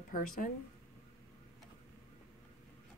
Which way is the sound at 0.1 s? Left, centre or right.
Left.